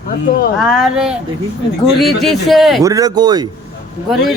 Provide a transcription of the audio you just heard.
আর গুড়ি দিছে। ঘড়িটা কই? গুড়ি।